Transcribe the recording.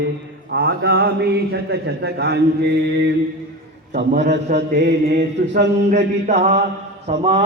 आगामी शतशतकांचे. समरसतेने सुसंघटित हा.